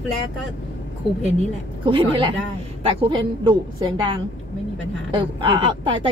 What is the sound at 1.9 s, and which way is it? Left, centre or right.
Speech, right.